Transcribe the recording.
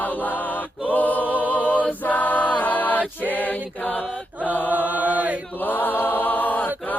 Козаченька та й плакала.